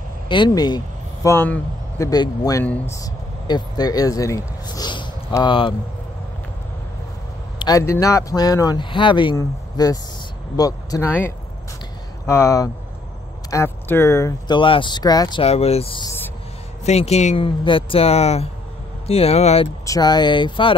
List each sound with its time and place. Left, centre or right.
0.3 s speech: centre
7.5 s speech: centre